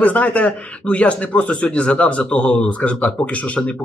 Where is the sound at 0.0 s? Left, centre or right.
Left.